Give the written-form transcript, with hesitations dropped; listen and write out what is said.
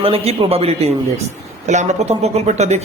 মানে কি? Probability index. তাহলে আমরা প্রথম প্রকল্পেরটা দেখি।